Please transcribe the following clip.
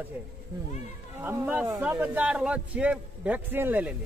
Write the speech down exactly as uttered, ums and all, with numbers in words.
छै। हम्मे सब जा रहलो छियै वैक्सीन ले लेले।